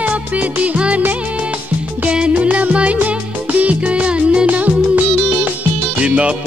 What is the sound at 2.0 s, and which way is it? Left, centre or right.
Music, right.